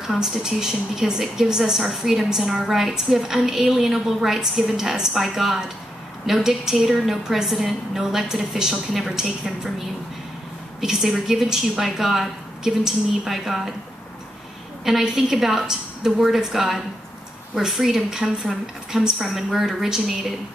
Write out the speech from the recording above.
Constitution because it gives us our freedoms and our rights. We have unalienable rights given to us by God. No dictator, no president, no elected official can ever take them from you because they were given to you by God, given to me by God. And I think about the Word of God, where freedom comes from and where it originated.